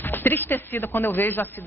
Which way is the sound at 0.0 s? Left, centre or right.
Left.